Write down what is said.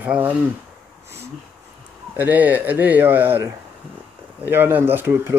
Fan. Är det jag är? Jag är en enda stor.